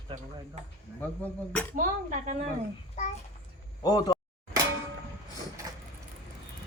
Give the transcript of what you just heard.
बस बस बस. मग टाका ना. ओ तो.